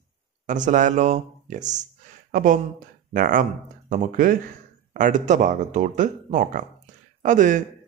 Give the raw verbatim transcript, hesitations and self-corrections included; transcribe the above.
മനസ്സിലായല്ലോ? യെസ്. അപ്പം നഅം, നമുക്ക് അടുത്ത ഭാഗത്തോട്ട് നോക്കാം. അത്.